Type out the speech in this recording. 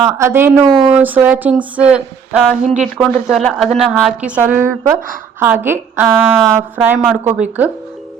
ಅದೇನು ಸೋಯಾ ಚಿಂಕ್ಸ್ ಹಿಂಡಿ ಇಟ್ಕೊಂಡಿರ್ತೀವಲ್ಲ, ಅದನ್ನು ಹಾಕಿ ಸ್ವಲ್ಪ ಹಾಗೆ ಫ್ರೈ ಮಾಡ್ಕೋಬೇಕು.